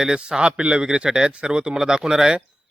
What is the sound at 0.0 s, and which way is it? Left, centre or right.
Speech, centre.